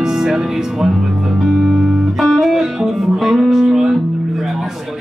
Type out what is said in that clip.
70s one with the plate on the front, the really awful.